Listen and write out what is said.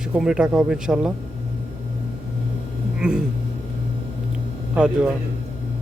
কমলে টাকা হবে ইনশাল্লাহ। আজোয়া।